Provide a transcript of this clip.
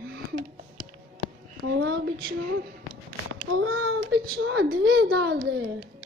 Ова обично, ова обично две даде.